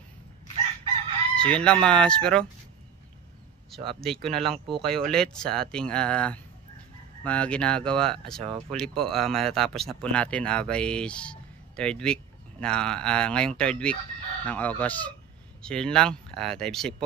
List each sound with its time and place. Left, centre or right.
1.3 s speech: centre
3.9 s speech: centre